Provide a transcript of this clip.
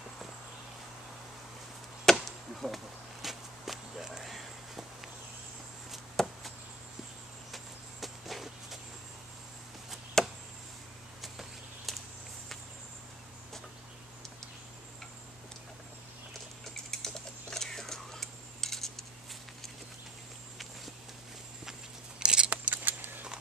Guy.